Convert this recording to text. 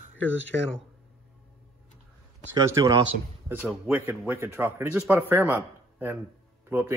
Here's his channel. This guy's doing awesome. It's a wicked, wicked truck. And he just bought a Fairmont and blew up the